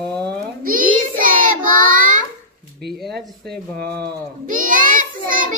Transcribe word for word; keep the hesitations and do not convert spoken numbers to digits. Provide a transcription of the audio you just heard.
B से ब, B H से भ, बी एच से।